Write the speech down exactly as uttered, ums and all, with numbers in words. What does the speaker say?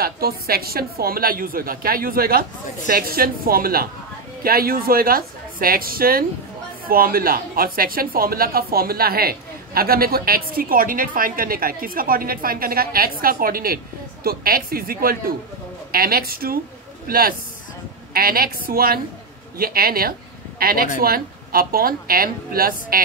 तो section formula use होगा। क्या यूज होएगा? Section formula. क्या यूज होएगा? Section formula. और सेक्शन फॉर्मूला का फॉर्मूला है, अगर मेरे को x की कोऑर्डिनेट फाइंड करने का है, किसका कोऑर्डिनेट फाइंड करने का है? X का कोऑर्डिनेट, तो x is equal to m x two plus n x one, ये n है, n x one upon m plus n.